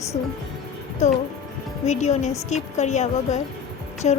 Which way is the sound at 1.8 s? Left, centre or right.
Left.